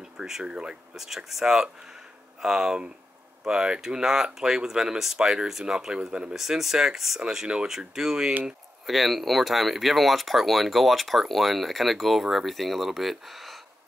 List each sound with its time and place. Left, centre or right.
0.2 s speech: centre
0.9 s speech: centre
6.3 s speech: centre